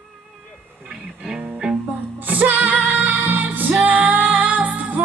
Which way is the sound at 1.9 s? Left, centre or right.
Right.